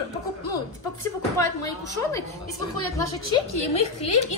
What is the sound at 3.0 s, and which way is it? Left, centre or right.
A woman's voice, centre.